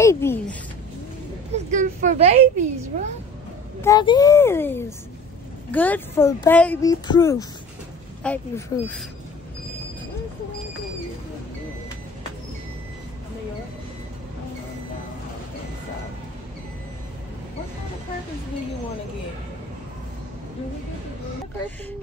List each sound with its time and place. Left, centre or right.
0.0 s speech: centre
1.5 s a woman's voice: right
3.8 s speech: centre